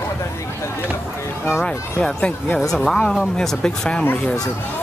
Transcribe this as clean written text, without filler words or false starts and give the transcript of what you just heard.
All right. Yeah, I think, yeah, there's a lot of them. There's a big family here.